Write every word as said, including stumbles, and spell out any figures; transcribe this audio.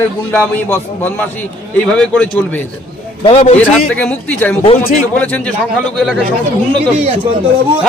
গুন্ডামি, বস- বদমাশি এইভাবে করে চলবে এদের। এর দাদা বলছি হাত থেকে মুক্তি চাই। মুখ্যমন্ত্রী তো বলেছেন যে সংখ্যালঘু এলাকায় সমস্ত উন্নত।